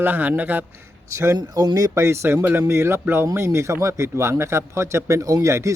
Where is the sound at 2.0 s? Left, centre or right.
Right.